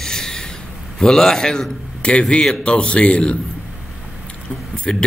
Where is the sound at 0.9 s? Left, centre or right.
Centre.